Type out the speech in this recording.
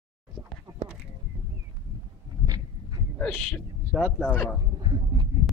Շատ լավ է։